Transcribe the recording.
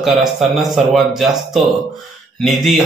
सरकार असताना सर्वात जास्त निधी.